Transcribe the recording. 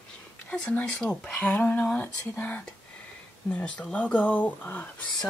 It has a nice little pattern on it, see that? And there's the logo of